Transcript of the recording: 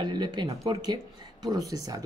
Vale la pena porque procesado.